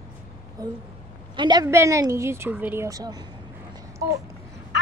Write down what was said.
Oh. I never been in a YouTube video, so. Oh.